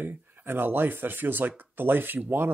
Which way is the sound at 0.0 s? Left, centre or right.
Right.